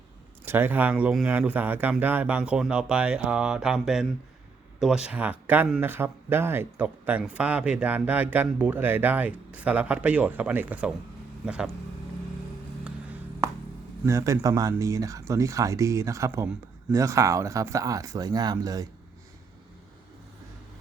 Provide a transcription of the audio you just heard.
ใช้ทางโรงงานอุตสาหกรรมได้บางคนเอาไปทำเป็น ตัวฉากกั้นนะครับ ได้ตกแต่งฝ้าเพดานได้กั้นบูธอะไรได้สารพัดประโยชน์ครับอเนกประสงค์นะครับ เนื้อเป็นประมาณนี้นะครับ ตัวนี้ขายดีนะครับผมเนื้อขาวนะครับ สะอาดสวยงามเลย